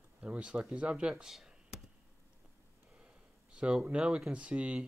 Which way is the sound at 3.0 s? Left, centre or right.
Centre.